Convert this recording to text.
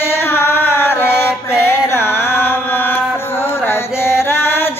हार पहरावा सूरज राजा।